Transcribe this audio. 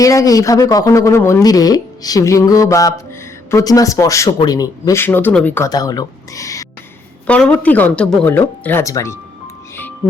এর আগে এইভাবে কখনো কোনো মন্দিরে শিবলিঙ্গ বা প্রতিমা স্পর্শ করিনি, বেশ নতুন অভিজ্ঞতা হলো। পরবর্তী গন্তব্য হলো রাজবাড়ি।